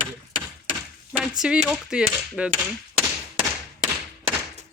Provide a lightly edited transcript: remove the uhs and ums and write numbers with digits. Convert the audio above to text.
Ben çivi yok diye dedim.